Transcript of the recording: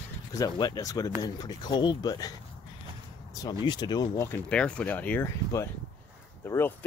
Because that wetness would have been pretty cold, but that's what I'm used to doing, walking barefoot out here. But the real